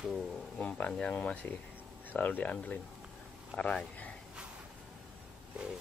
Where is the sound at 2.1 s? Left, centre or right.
Left.